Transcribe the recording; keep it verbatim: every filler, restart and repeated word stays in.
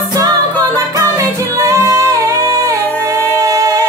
Quando acabei de ler.